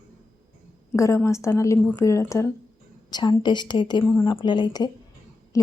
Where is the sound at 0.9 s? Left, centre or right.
Centre.